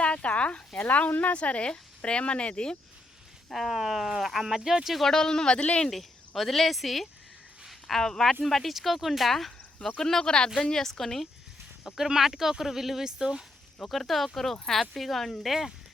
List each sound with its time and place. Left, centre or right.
0.0 s a sound: left
0.8 s speech: left
3.5 s speech: centre
3.8 s speech: centre
5.0 s speech: centre
5.9 s speech: centre
7.9 s speech: centre
8.4 s speech: centre
10.0 s speech: centre
10.8 s speech: centre
11.9 s speech: centre
13.1 s speech: right
13.8 s speech: centre
15.4 s speech: centre